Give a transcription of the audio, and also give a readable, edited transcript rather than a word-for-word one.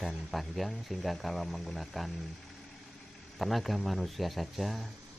Dan panjang, sehingga kalau menggunakan tenaga manusia saja.